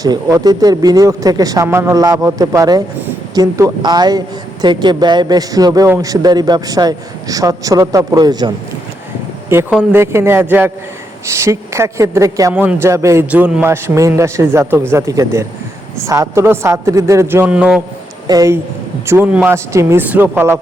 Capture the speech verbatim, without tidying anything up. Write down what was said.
অতীতের বিনিয়োগ থেকে সামান্য লাভ হতে পারে, কিন্তু আয় থেকে ব্যয় বেশি হবে। অংশীদারি ব্যবসায় সচ্ছলতা প্রয়োজন। এখন দেখে নেওয়া যাক শিক্ষাক্ষেত্রে কেমন যাবে এই জুন মাস মীন রাশির জাতক জাতিকাদের। ছাত্র ছাত্রীদের জন্য এই জুন মাসটি মিশ্র ফলাফল।